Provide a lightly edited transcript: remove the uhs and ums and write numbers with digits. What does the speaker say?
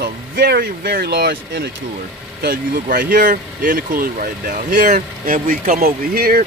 A very, very large intercooler. Because you look right here, the intercooler is right down here. And we come over here,